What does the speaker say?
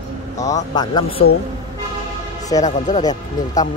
Đó, bản 5 số. Xe đang còn rất là đẹp, niềng tăm.